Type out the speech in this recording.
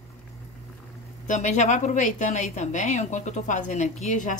Também já vai aproveitando aí também, enquanto eu tô fazendo aqui, já